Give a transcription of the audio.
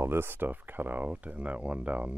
All this stuff cut out and that one down.